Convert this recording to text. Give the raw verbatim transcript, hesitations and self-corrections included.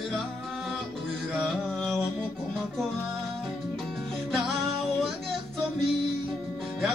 Wĩra wa moko makwa na wa gĩtũmi.